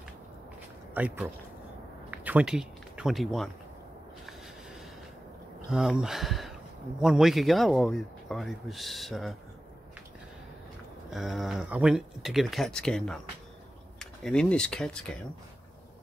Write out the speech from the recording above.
April 2021. 1 week ago, I went to get a CAT scan done, and in this CAT scan,